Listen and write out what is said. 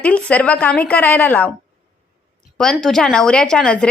सर्व कामे करायला लाव, पण तुझ्या नवऱ्याच्या नजरेत.